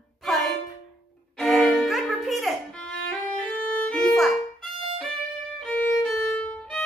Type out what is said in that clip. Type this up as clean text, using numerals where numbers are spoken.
Pipe, and good, repeat it. B flat.